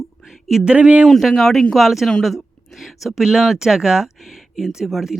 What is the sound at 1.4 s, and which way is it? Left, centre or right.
Speech, centre.